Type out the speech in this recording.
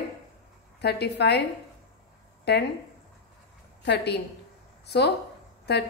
35, 10, 13. So